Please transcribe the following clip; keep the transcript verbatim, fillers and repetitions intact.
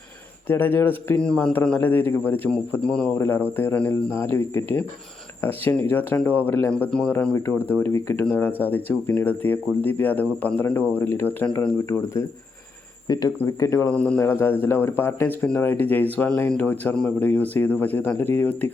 ജഡേജയുടെ spin മന്ത്രം നല്ല രീതിക്ക് ഫലിച്ചു. മുപ്പത്തിമൂന്ന് ഓവറിൽ അറുപത്തേഴ് റണ്ണിൽ നാല് വിക്കറ്റ്. അശ്വിൻ ഇരുപത്തിരണ്ട് ഓവറിൽ എൺപത്തിമൂന്ന് റൺ വിട്ടുകൊടുത്ത് ഒരു വിക്കറ്റ് നേടാൻ സാധിച്ചു. പിന്നീടെത്തിയ കുൽദീപ് യാദവ് പന്ത്രണ്ട് ഓവറിൽ ഇരുപത്തിരണ്ട് റൺ വിട്ടുകൊടുത്ത് വിക്കറ്റുകളൊന്നും നേടാൻ സാധിച്ചില്ല. ഒരു പാർട്ട് ടൈം സ്പിന്നറായിട്ട് ജയ്സ്വാളിനെയും രോഹിത് ശർമ്മ ഇവിടെ യൂസ് ചെയ്തു. പക്ഷേ നല്ല രീതിയിൽ.